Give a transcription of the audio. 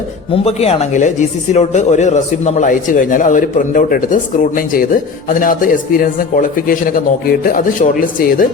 മുമ്പൊക്കെ ആണെങ്കിൽ GCCയിലോട്ട് ഒരു റെസ്യൂം നമ്മൾ അയച്ചു കഴിഞ്ഞാൽ അതൊരു പ്രിന്റ് ഔട്ട് എടുത്ത് സ്ക്രൂട്ടനൈ ചെയ്ത് അതിനകത്ത് എക്സ്പീരിയൻസും ക്വാളിഫിക്കേഷനൊക്കെ നോക്കിയിട്ട് അത് ഷോർട്ട് ലിസ്റ്റ് ചെയ്ത്.